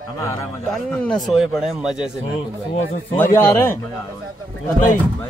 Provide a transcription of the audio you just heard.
Ton सोए पड़े हैं मजे से, बिल्कुल भाई। मजे आ रहे हैं।